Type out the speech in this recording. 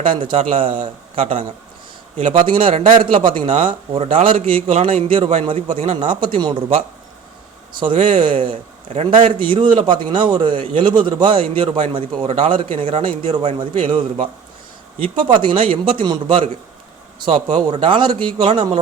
இந்த சார்ட்டில் காட்டுறாங்க. இதில் பார்த்தீங்கன்னா 2000ல் பார்த்தீங்கன்னா ஒரு டாலருக்கு ஈக்குவலான இந்திய ரூபாயின் மதிப்பு பார்த்தீங்கன்னா 43 ரூபாய். ஸோ அதுவே 2020ல் பார்த்தீங்கன்னா ஒரு 70 ரூபாய் இந்திய ரூபாயின் மதிப்பு, ஒரு டாலருக்கு நிகரான இந்திய ரூபாயின் மதிப்பு 70 ரூபாய். இப்போ பார்த்தீங்கன்னா 83 ரூபாய் இருக்குது. ஸோ அப்போ ஒரு டாலருக்கு ஈக்குவலாக நம்மளோட